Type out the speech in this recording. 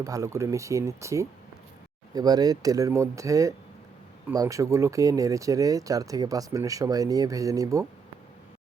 ভালো করে মিশিয়ে নিচ্ছি। এবারে তেলের মধ্যে মাংসগুলোকে নেড়েচেড়ে 4 থেকে 5 মিনিট সময় নিয়ে ভেজে নিব।